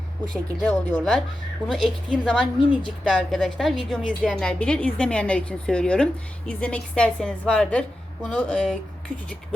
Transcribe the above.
Bu şekilde oluyorlar. Bunu ektiğim zaman minicikti arkadaşlar. Videomu izleyenler bilir. İzlemeyenler için söylüyorum. İzlemek isterseniz vardır. Bunu küçücük.